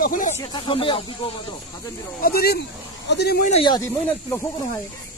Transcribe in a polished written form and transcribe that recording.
ꯑꯩꯈꯣꯏꯅ ꯊꯝꯕ ꯑꯗꯨꯗꯤ ꯃꯣꯏꯅ ꯌꯥꯗꯦ, ꯃꯣꯏꯅ ꯂꯧꯊꯣꯛꯀꯅꯨ ꯍꯥꯏ।